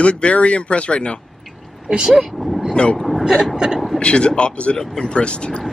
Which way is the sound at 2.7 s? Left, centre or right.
Left.